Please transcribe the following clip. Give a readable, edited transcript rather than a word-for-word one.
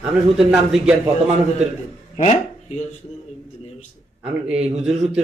আপনার হুতের নাম বিজ্ঞান প্রথম মানুষ হুতের। হ্যাঁ, এই হুজুর হুতের।